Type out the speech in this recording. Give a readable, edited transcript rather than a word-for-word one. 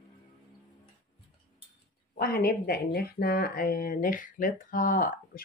وهنبدأ ان إحنا نخلطها.